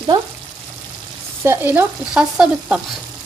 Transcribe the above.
السائلة الخاصة بالطبخ.